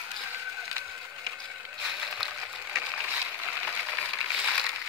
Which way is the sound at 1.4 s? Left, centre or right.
Centre.